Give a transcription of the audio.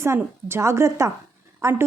జాగ్రత్త అంటూ.